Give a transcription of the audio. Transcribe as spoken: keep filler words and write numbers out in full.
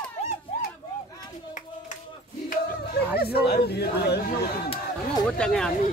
Ayo. Ama wo tanga ami.